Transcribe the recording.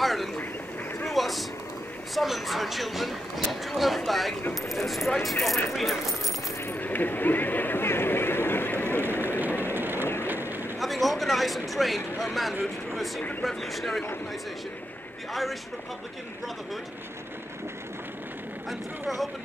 Ireland, through us, summons her children to her flag and strikes for her freedom. Having organized and trained her manhood through her secret revolutionary organization, the Irish Republican Brotherhood, and through her open